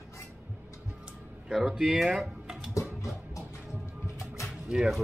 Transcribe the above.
Carotina, via.